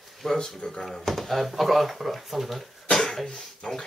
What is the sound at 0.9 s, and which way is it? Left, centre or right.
Speech, centre.